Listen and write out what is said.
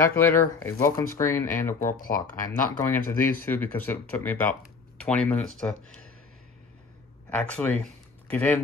Calculator, a welcome screen, and a world clock. I'm not going into these two because it took me about 20 minutes to actually get in.